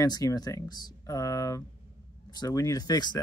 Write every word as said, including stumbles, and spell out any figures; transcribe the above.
Grand scheme of things. Uh, so we need to fix that.